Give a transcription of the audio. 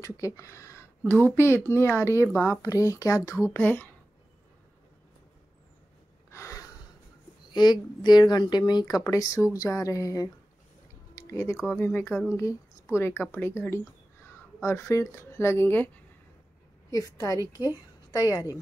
चुके। धूप ही इतनी आ रही है, बाप रे क्या धूप है। 1-1.5 घंटे में ही कपड़े सूख जा रहे हैं। ये देखो अभी मैं करूँगी पूरे कपड़े घड़ी और फिर लगेंगे इफ्तारी के तैयारी में।